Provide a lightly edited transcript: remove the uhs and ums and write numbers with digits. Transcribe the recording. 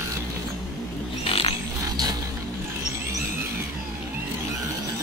(no speech)